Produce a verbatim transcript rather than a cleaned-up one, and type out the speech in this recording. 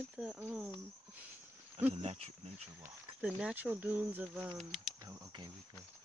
The um The natural nature walk. The natural dunes of um. Oh, okay, we good.